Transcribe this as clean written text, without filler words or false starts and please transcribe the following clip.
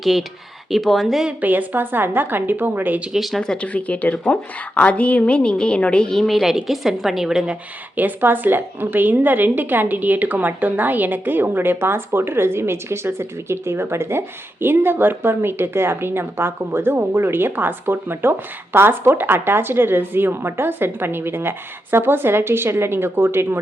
இப்போ வந்து இப்போ எஸ்பாஸாக இருந்தால் கண்டிப்பாக உங்களோட எஜுகேஷ்னல் சர்டிஃபிகேட் இருக்கும். அதையுமே நீங்கள் என்னுடைய இமெயில் ஐடிக்கு சென்ட் பண்ணி விடுங்க. எஸ்பாஸில் இப்போ இந்த ரெண்டு கேண்டிடேட்டுக்கு மட்டும்தான் எனக்கு உங்களுடைய passport, resume, educational certificate தேவைப்படுது. இந்த ஒர்க் பர்மிட்டுக்கு அப்படின்னு நம்ம பார்க்கும்போது உங்களுடைய பாஸ்போர்ட் மட்டும், passport attach resume மட்டும் சென்ட் பண்ணி விடுங்க. சப்போஸ் எலக்ட்ரீஷியனில் நீங்கள் கோட்டேட்.